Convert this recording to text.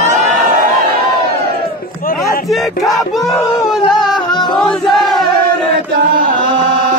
Aji kabula.